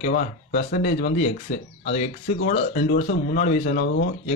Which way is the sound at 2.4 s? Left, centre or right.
Left.